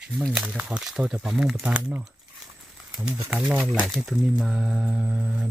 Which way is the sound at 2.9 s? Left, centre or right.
Centre.